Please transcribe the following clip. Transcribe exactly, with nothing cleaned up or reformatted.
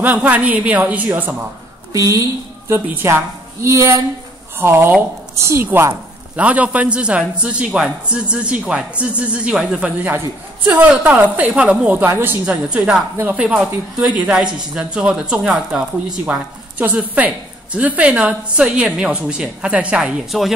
我们很快念一遍哦，依序有什么？鼻就鼻腔，咽、喉、气管，然后就分支成支气管、支支气管、支支支气管，一直分支下去，最后到了肺泡的末端，就形成你的最大那个肺泡堆堆叠在一起，形成最后的重要的呼吸器官，就是肺。只是肺呢，这一页没有出现，它在下一页，所以我先。